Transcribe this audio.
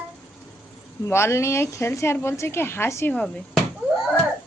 বল নিয়ে খেলছে আর বলছে কি হাসি হবে।